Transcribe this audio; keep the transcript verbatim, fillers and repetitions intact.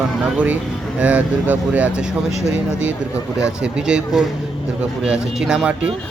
নগরী। দুর্গাপুরে আছে সোমেশ্বরী নদী, দুর্গাপুরে আছে বিজয়পুর, দুর্গাপুরে আছে চীনামাটি।